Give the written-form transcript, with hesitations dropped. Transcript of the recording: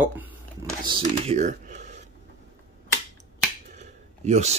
Let's see here. You'll see.